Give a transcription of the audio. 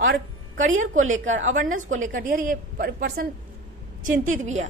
और करियर को लेकर, अवेयरनेस को लेकर डियर ये पर्सन चिंतित भी है।